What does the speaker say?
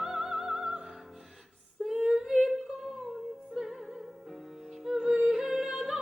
Все віконце виглядає.